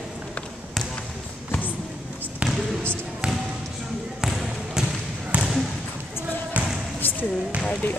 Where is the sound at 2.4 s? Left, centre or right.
Right.